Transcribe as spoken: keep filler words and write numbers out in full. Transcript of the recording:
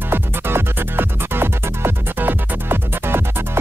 (no speech)